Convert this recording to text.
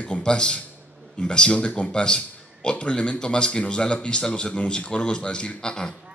Compás, invasión de compás. Otro elemento más que nos da la pista a los etnomusicólogos para decir, ah, ah.